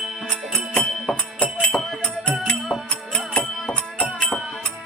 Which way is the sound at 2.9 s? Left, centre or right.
Left.